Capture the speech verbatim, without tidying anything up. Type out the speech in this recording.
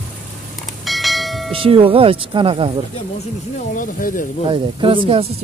Ishi yo'q, hech qanaqa bir. Aka, mashina shunday oladi, haydaydi. Haydaydi. Kraskasi.